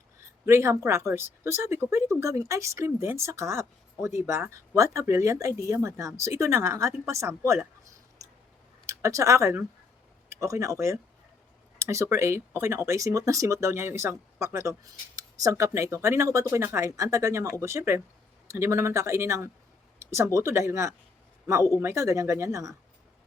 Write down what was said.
Graham crackers. So sabi ko, pwede itong gawing ice cream din sa cup. O, di ba? What a brilliant idea, madam. So ito na nga ang ating pasample. At sa akin, okay na okay. Ay, super A, okay na okay. Simot na simot daw niya yung isang pack na to. Isang cup na ito. Kanina ko pa ito kinakain. Ang tagal niya maubos. Siyempre, hindi mo naman kakainin ng isang buto dahil nga mauumay ka, ganyan-ganyan lang ah.